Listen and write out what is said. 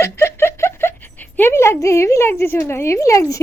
Heavy লাগছে, heavy লাগছে সোনা, হেভি লাগছে।